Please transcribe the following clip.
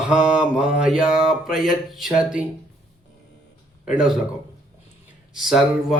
మహామాయా ప్రయచ్చతి. రెండవ శ్లోకం. సర్వ.